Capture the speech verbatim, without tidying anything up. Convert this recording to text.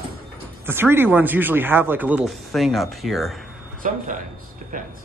The three D ones usually have like a little thing up here. Sometimes, depends.